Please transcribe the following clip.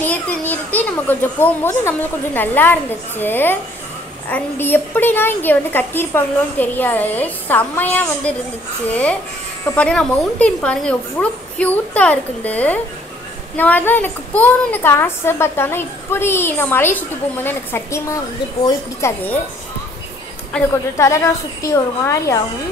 நிறுத்தி நிறுத்தி நம்ம கொஞ்சம் போகும்போது நம்மளுக்கு கொஞ்சம் நல்லா இருந்துச்சு. அண்ட் எப்படின்னா இங்கே வந்து கட்டியிருப்பாங்களோன்னு தெரியாது, செம்மையாக வந்து இருந்துச்சு. இப்போ பார்த்தீங்கன்னா மவுண்டைன் பாருங்கள் எவ்வளோ க்யூட்டாக இருக்குண்டு. இந்த மாதிரி தான் எனக்கு போகணும்னு எனக்கு ஆசை. பட் ஆனால் இப்படி நான் மலையை சுற்றி போகும்போது எனக்கு சத்தியமாக வந்து போய் பிடிக்காது. அது கொஞ்சம் தலைலாம் சுற்றி ஒரு மாதிரி ஆகும்.